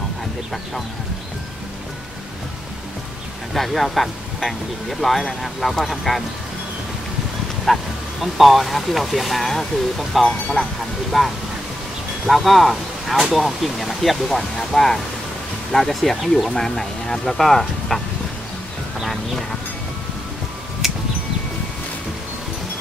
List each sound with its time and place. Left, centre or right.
3.5 s speech: centre
7.6 s speech: centre
10.6 s speech: left
11.1 s speech: centre
20.8 s a sound: centre